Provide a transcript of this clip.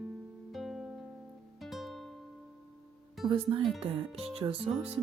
Ви знаєте, що зовсім